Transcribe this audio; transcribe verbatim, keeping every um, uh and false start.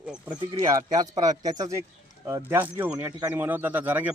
प्रतिक्रिया त्याच प्र त्याचाच एक अ, ध्यास घेऊन या ठिकाणी मनोजदादा जरांगे.